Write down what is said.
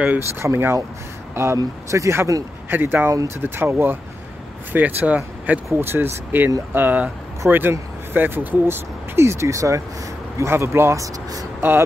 Shows coming out. So if you haven't headed down to the Talawa Theatre headquarters in Croydon, Fairfield Halls, please do so. You'll have a blast.